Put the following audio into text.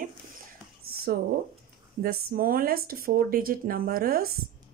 So the smallest 4-digit number is